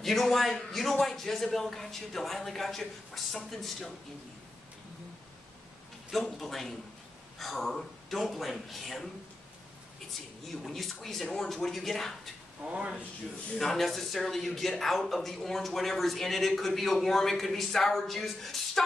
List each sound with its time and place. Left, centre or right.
0.0 s speech: centre
6.1 s speech: centre
10.6 s speech: centre
12.6 s speech: right
13.6 s speech: centre